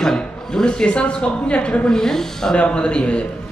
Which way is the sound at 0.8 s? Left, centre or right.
Left.